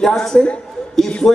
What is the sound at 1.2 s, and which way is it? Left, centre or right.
Speech, left.